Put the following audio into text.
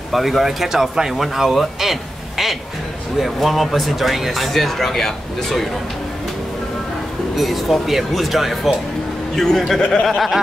But we gotta catch our flight in 1 hour and we have one more person joining us. I'm just drunk, yeah, just so you know. Dude, it's 4 p.m. Who's drunk at 4? You.